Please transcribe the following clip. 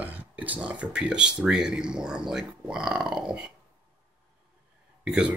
it's not for PS3 anymore. I'm like, wow. Because